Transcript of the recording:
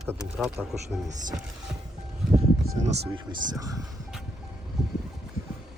Домкрат також на місці. Все на своїх місцях.